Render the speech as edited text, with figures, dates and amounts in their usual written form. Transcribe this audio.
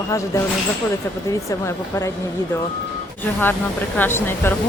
Багажу, де воно знаходиться, подивіться моє попереднє відео. Дуже гарно прикрашений торговий.